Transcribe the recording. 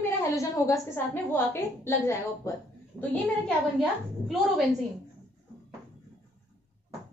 मेरा हेलोजन होगा इसके साथ में वो आके लग जाएगा ऊपर। तो ये मेरा क्या बन गया, क्लोरोबेंजीन।